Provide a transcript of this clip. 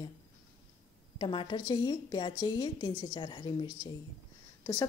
टमाटर चाहिए, प्याज चाहिए, 3 से 4 हरी मिर्च चाहिए। तो सब।